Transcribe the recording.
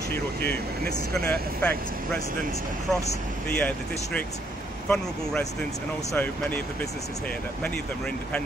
Cheadle Hulme, and this is going to affect residents across the district, vulnerable residents, and also many of the businesses here, that many of them are independent.